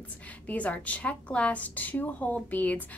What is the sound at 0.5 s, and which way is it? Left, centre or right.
A woman's voice, left.